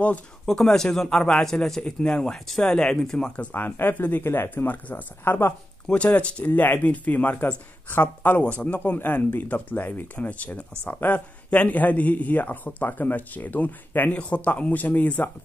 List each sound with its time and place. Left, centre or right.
0.5 s a man's voice: centre
3.5 s speech: left
6.0 s a man's voice: left